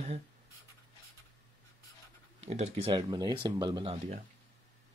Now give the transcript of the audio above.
इधर की साइड मैंने ये सिंबल बना दिया।